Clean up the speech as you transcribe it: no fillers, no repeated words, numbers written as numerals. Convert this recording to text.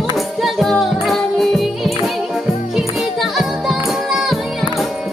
歌声に君と踊ろうよ。